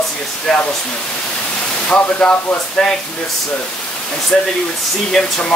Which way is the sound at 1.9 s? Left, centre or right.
Left.